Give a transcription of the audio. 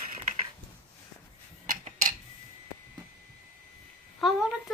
I wanted to.